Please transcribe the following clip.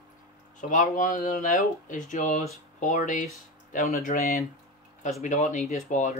So what we're going to do now is just pour this down the drain because we don't need this water.